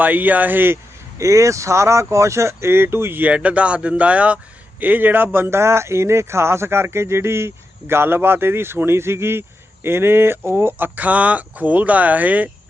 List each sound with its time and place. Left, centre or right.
0.0 s speech: right
1.2 s speech: right; by 12.5 s centre